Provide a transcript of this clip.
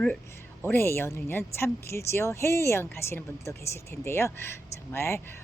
올해 연휴는 참 길지요. 해외여행 가시는 분들도 계실 텐데요. 정말.